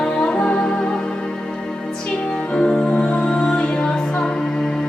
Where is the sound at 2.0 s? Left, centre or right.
Left.